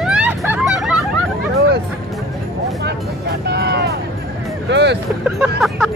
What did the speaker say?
Terus. Terus.